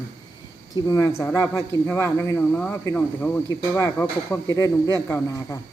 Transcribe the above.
คลิปมาสาวลาวพากินพระว่าเนาะพี่น้องเนาะพี่น้องที่เขาเบิ่งคลิปพระว่าเขาพบความเจริญรุ่งเรื่องเก่านาค่ะ